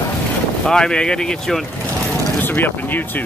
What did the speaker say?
All right, man, I got to get you on. This will be up on YouTube.